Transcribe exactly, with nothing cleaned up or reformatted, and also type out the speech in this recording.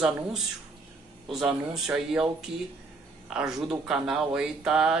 Anúncios. Os anúncios aí é o que ajuda o canal aí tá.